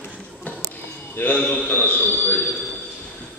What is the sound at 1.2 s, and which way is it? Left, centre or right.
Speech, left.